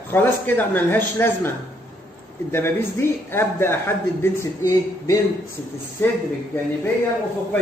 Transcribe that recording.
خلاص كده ملهاش لازمه الدبابيس دي. ابدا أحدد بنسة إيه؟ بنسة الصدر الجانبية الأفقية.